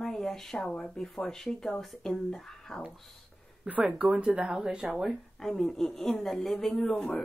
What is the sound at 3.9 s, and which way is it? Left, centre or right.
Speech, right.